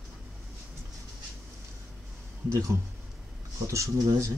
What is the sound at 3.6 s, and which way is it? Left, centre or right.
Speech, right.